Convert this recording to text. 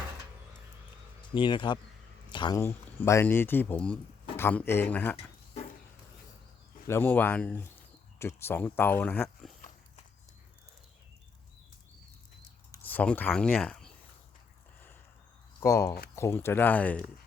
นี่นะครับ ถังใบนี้ที่ผมทำเองนะฮะ แล้วเมื่อวานจุดสองเตานะฮะ สองถังเนี่ย ก็คงจะได้